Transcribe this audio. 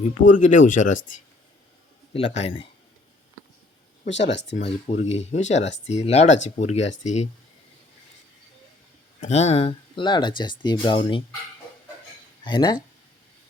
ही पोरगी लय हुशार असते, तिला काय नाही, हुशार असते माझी पोरगी, हुशार असते, लाडाची पोरगी असते ही. हां, लाडाची असते ब्राउनी, आहे ना.